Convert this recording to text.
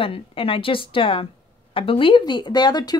And I just, I believe the other two